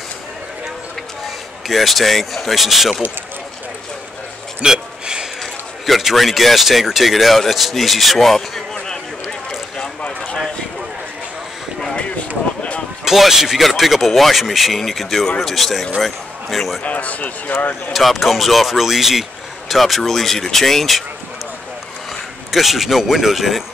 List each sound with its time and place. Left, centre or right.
1.7 s speech: centre
4.6 s a sound: centre
5.9 s speech: centre
8.7 s a sound: centre
13.0 s speech: centre
16.8 s speech: left
17.9 s speech: centre
22.5 s speech: centre